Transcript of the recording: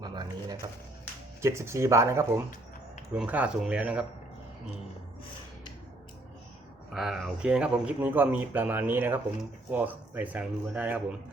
ประมาณนี้นะครับ 74 บาทนะครับผม รวมค่าส่งแล้วนะครับ โอเคนะครับผมคลิปนี้ก็มีประมาณนี้นะครับ ผมก็ไปสั่งดูกันได้นะครับผม